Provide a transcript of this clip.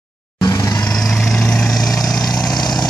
(no speech)